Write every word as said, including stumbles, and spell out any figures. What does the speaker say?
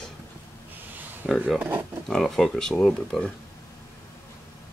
There we go. That'll focus a little bit better.